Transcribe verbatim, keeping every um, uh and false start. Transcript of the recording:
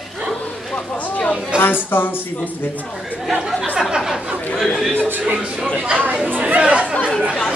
Instant, s'il vous plaît.